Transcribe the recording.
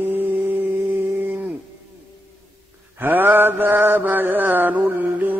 هَٰذَا بَيَانٌ.